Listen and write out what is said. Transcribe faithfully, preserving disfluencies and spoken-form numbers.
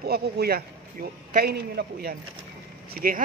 Po ako, kuya. Yu- Kainin nyo na po yan. Sige ha.